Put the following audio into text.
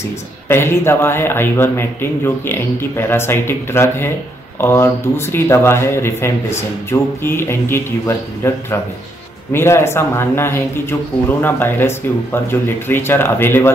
पहली दवा है आइवरमेक्टिन, जो कि anti parasitic drug है, और दूसरी दवा है रिफेम्पिसिन, जो कि anti tubercular drug है। मेरा ऐसा मानना है कि जो कोरोना वायरस के ऊपर जो लिटरेचर अवेलेबल